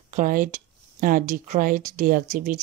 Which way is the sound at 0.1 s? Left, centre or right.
Right.